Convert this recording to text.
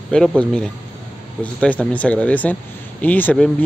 Pero pues miren, los detalles también se agradecen y se ven bien.